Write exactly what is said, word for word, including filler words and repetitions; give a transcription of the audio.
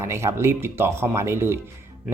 นะครับรีบติดต่อเข้ามาได้เลย